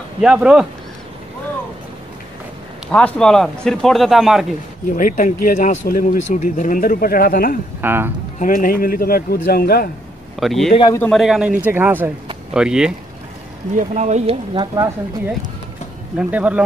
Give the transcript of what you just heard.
या bro, fast bowler सिर्फ फोड़ देता है मार के। ये वही टंकी है जहाँ शोले मूवी शूट हुई, धर्मेंद्र ऊपर चढ़ा था ना। हाँ। हमें नहीं मिली तो मैं कूद जाऊंगा। और ये कूदेगा भी तो मरेगा नहीं, नीचे घास है। और ये अपना वही है जहाँ क्लास चलती है, घंटे भर।